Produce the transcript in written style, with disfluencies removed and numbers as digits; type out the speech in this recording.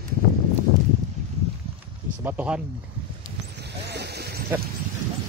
Sa batuhan.